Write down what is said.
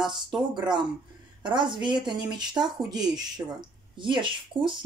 На 100 грамм. Разве это не мечта худеющего? Ешь вкусно.